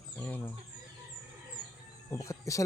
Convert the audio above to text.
Ayan oh. O bakit isa